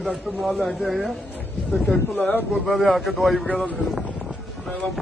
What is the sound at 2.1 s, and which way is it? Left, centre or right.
Speech, left.